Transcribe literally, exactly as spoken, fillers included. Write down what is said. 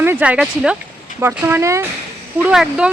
জায়গা ছিল, বর্তমানে পুরো একদম।